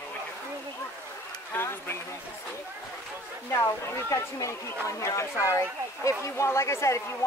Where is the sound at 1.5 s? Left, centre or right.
Left.